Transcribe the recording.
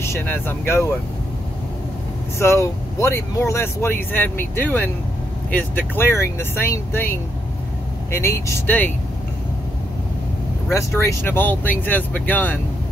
As I'm going. So more or less what he's had me doing is declaring the same thing in each state. The restoration of all things has begun.